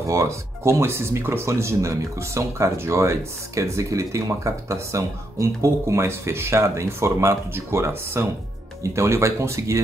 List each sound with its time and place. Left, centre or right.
0.0 s speech: right